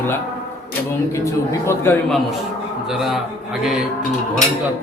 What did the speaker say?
এবং কিছু বিপদগামী মানুষ যারা আগে একটু ভয়ঙ্কর।